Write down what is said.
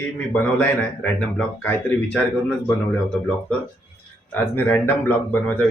मी बनवलाय नाही random blog, काहीतरी विचार करूनच बनवला होता ब्लॉग. तर आज मी रॅन्डम ब्लॉग बनवायचा.